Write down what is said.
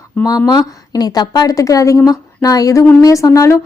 மாமா என்னை தப்பா எடுத்துக்கிறாதீங்கம்மா, நான் எது உண்மையை சொன்னாலும்.